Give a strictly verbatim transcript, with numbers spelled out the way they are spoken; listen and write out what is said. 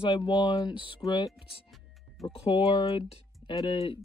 I want, script, record, edit.